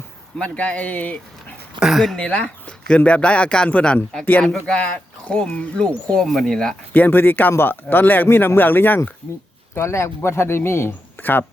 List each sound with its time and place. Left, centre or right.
0.3 s speech: left
1.8 s speech: centre
2.1 s speech: left
4.4 s speech: centre
6.2 s speech: centre
6.9 s speech: left
9.7 s a man's voice: left
10.2 s speech: left
11.2 s speech: left